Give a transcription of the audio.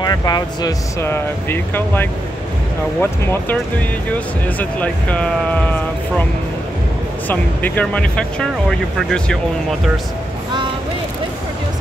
More about this vehicle, like what motor do you use? Is it like from some bigger manufacturer or you produce your own motors? We produce.